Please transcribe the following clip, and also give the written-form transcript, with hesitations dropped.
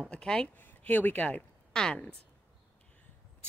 Okay, here we go. And.